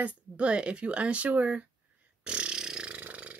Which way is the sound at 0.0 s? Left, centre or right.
Centre.